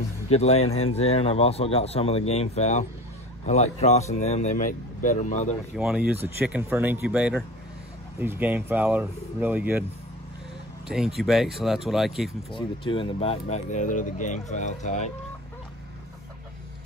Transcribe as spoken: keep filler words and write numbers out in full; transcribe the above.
Good laying hens there, and I've also got some of the game fowl. I like crossing them. They make better mother. If you want to use the chicken for an incubator, these game fowl are really good to incubate, so that's what I keep them for. See the two in the back back there, they're the game fowl type.